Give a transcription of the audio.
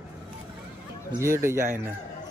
ये डिजाइन है।